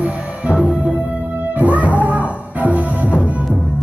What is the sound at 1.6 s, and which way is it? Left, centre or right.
Music, right.